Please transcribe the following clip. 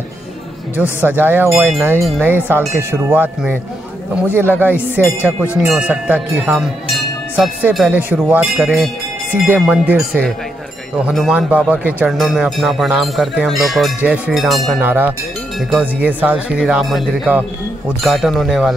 जो सजाया हुआ है नए नए साल के शुरुआत में, तो मुझे लगा इससे अच्छा कुछ नहीं हो सकता कि हम सबसे पहले शुरुआत करें सीधे मंदिर से। तो हनुमान बाबा के चरणों में अपना प्रणाम करते हैं हम लोग और जय श्री राम का नारा, because ये साल श्री राम मंदिर का उद्घाटन होने वाला।